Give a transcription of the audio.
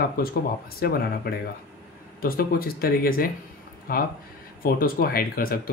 आपको इसको वापस से बनाना पड़ेगा। दोस्तों कुछ इस तरीके से आप फ़ोटोज़ को हाइड कर सकते हो।